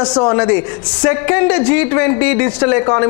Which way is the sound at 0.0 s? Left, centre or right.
Centre.